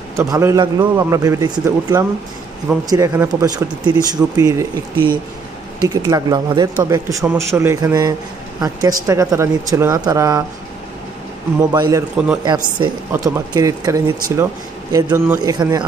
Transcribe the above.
তো ভালোই লাগলো, আমরা ভেবে ট্যাক্সিতে উঠলাম এবং চিড়িয়াখানায় প্রবেশ করতে 30 রুপির একটি টিকিট লাগলো আমাদের। তবে একটি সমস্যা হলো এখানে ক্যাশ টাকা তারা নিচ্ছিল না, তারা মোবাইলের কোনো অ্যাপসে অথবা ক্রেডিট কার্ডে নিচ্ছিল। এর জন্য এখানে।